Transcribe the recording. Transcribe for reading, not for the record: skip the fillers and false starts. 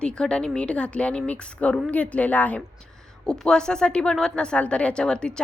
तिखट आणि मीठ घातले आणि मिक्स करून घेतलेलं आहे. उपवासासाठी बनवत नसाल तर याच्यावरती.